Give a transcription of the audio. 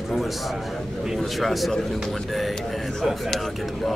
Lewis, we want to try something new one day, and hopefully I'll get the ball.